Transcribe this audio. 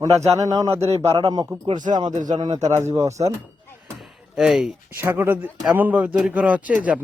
ওনারা জানে না ওনাদের এই বাড়াটা মকুব করেছে আমাদের জননেতা রাজীব হাসান। এই সাঁকোটা এমনভাবে তৈরি করা হচ্ছে যে।